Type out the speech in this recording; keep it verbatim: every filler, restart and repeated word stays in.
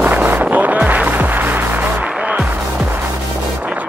Well, guys, this is part one.